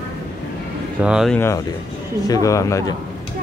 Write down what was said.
这应该有练，谢哥安来讲。